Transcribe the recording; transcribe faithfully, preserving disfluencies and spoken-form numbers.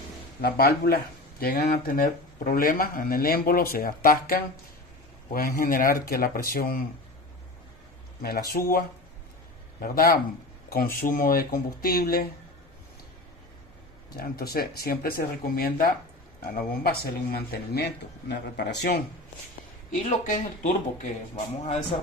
Las válvulas llegan a tener problemas en el émbolo, se atascan, pueden generar que la presión me la suba, ¿verdad? Consumo de combustible. ¿Ya? Entonces siempre se recomienda a la bomba hacerle un mantenimiento, una reparación. Y lo que es el turbo, que vamos a desarmar.